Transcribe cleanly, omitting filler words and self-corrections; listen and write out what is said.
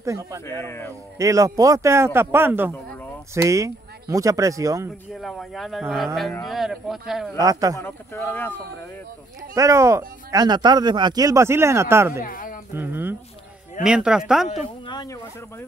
Y los postes tapando. Sí, mucha presión. Un día en la mañana, hasta. No que estuviera bien sombreadito. Pero en la tarde, aquí el vacile es en la tarde. Mientras tanto. Un año va a ser bonito.